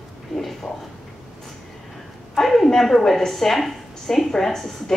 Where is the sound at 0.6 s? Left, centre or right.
Centre.